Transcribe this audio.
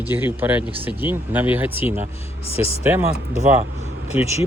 Підігрів передніх сидінь, навігаційна система, два ключі.